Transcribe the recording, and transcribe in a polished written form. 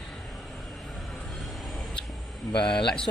Và lãi suất.